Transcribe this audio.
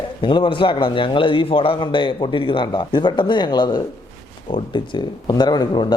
നിങ്ങൾ മനസ്സിലാക്കണം, ഞങ്ങൾ ഈ ഫോട്ടോ കണ്ടേ പൊട്ടിയിരിക്കുന്നുണ്ടോ, ഇത് പെട്ടെന്ന് ഞങ്ങളത് ഒട്ടിച്ച് 1.5 മണിക്കൂർ കൊണ്ട്.